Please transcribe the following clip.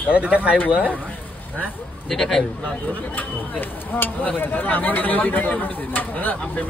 ଦାଦା, ଦିଟା ଖାଇବୁ? ଦିଟା ଖାଇବୁ।